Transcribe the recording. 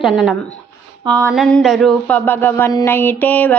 చరణం. ఆనందరూప భగవన్నైతేవ.